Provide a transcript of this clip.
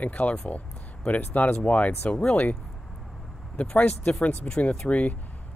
And colorful, but it's not as wide. So really, the price difference between the three,